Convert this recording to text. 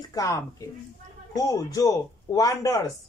काम के, हु जो, वांडर्स।